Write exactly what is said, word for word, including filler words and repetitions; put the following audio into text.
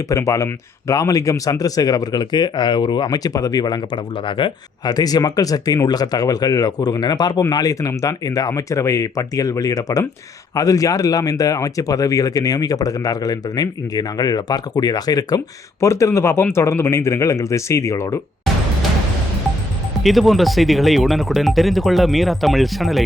பெரும்பாலும் ராமலிங்கம் சந்திரசேகர் அவர்களுக்கு அஹ், ஒரு அமைச்சு பதவி வழங்கப்பட உள்ளதாக அஹ், தேசிய மக்கள் சக்தியின் உள்ளக தகவல்கள் கூறுகின்றன. பார்ப்போம், நாளைய தினம்தான் இந்த அமைச்சரவை பட்டியல் வெளியிடப்படும். அதில் யாரெல்லாம் இந்த அமைச்சு பதவிகளுக்கு நியமிக்கப்படுகின்றார்கள் என்பதனையும் இங்கே நாங்கள் பார்க்கக்கூடியதாக இருக்கும். பொறுத்திருந்து பார்ப்போம். தொடர்ந்து இணைந்திருங்கள் எங்களது செய்திகளோடு. இதுபோன்ற செய்திகளை உடனுக்குடன் தெரிந்து கொள்ள மீரா தமிழ் சேனலை.